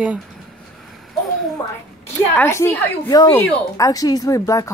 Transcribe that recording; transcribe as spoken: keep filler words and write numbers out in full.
Oh my god! Actually, I see how you yo, feel. I actually used to play Black.